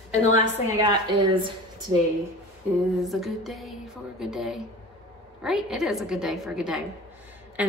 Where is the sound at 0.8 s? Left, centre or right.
Centre.